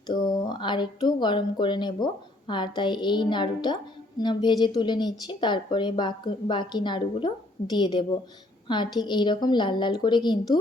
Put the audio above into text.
তো আর একটু গরম করে নেব। আর তাই এই নাড়ুটা ভেজে তুলে নিচ্ছি, তারপরে বাকি নাড়ুগুলো দিয়ে দেব। আর ঠিক এইরকম লাল লাল করে কিন্তু।